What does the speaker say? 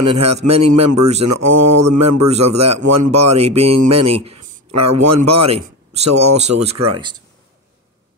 And hath many members, and all the members of that one body, being many, are one body. So also is Christ.